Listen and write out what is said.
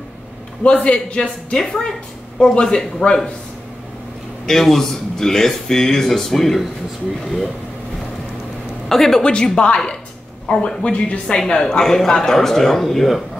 Was it just different or was it gross? It was less fizz and sweeter. And sweet, yeah. Okay, but would you buy it? Or would you just say no, I wouldn't buy that one? Thirsty, yeah.